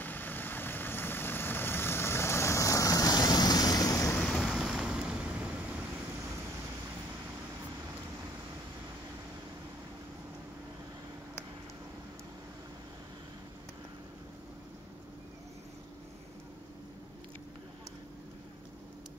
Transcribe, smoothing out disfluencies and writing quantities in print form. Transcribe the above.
(no speech)